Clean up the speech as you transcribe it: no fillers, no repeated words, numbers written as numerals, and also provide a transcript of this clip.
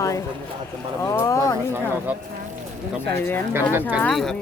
อ๋อนี่ค่ะ ครับ ใส่แหวน กันนั่นกันนี่ครับ